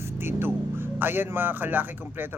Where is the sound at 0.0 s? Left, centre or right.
Right.